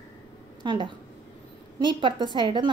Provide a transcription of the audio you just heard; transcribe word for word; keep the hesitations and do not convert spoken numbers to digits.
കണ്ടോ? ഇനി ഇപ്പുറത്തെ സൈഡ്.